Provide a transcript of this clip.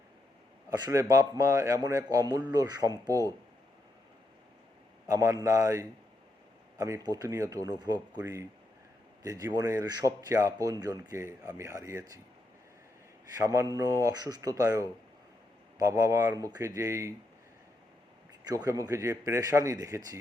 আসলে বাপ মা এমন এক অমূল্য সম্পদ আমার নাই। আমি প্রতিনিয়ত অনুভব করি যে জীবনের সবচেয়ে আপনজনকে আমি হারিয়েছি। সামান্য অসুস্থতায়ও বাবা মার মুখে যেই চোখে মুখে যে পেরেশানি দেখেছি।